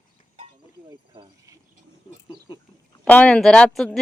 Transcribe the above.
पाहुण्यांचं रातच.